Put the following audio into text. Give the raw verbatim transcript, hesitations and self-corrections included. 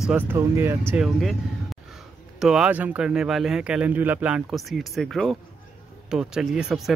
स्वस्थ होंगे, अच्छे होंगे। तो आज हम करने वाले हैं कैलेंडुला प्लांट को सीड से ग्रो। तो चलिए सबसे।